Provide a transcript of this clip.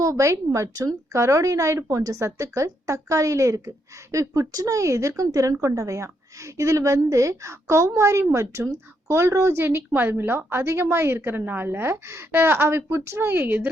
Lycopene மற்றும் கரோடினாய்டு போன்ற சத்துக்கள் தக்காளியில இருக்கு. இவை புற்றுநோயை எதிர்க்கும் திறன் கொண்டவையாம். இதில் வந்து கௌமாரி மற்றும் கோல்ரோஜெனிக் அமிலம் அதிகமாக இருக்கிறனால அவை புற்றுநோயை.